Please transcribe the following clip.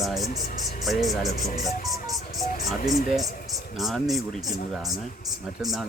പഴയ കാലത്തുണ്ട്. അതിന്റെ നാന്ദി കുറിക്കുന്നതാണ് മറ്റന്നാൾ.